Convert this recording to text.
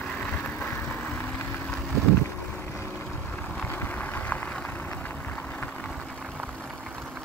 (no speech)